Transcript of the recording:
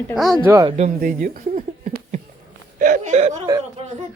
હા, જો ઢૂમ થઈ ગયું.